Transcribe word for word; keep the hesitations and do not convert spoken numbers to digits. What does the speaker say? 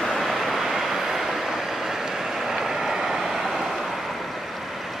(no speech)